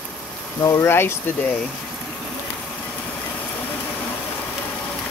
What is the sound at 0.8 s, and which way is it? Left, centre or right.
Speech, left.